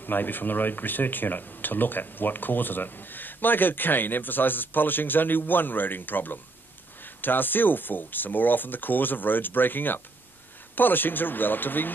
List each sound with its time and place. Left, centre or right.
0.0 s speech: left